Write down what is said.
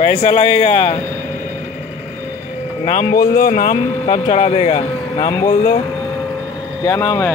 पैसा लगेगा। नाम बोल दो, नाम तब चढ़ा देगा। नाम बोल दो, क्या नाम है?